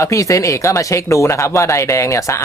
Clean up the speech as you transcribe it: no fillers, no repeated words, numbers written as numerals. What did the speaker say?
แล้วพี่เซนเอกก็มาเช็คดูนะครับว่าไดแดงเนี่ยสะ